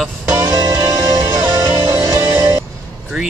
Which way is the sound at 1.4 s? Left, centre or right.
Right.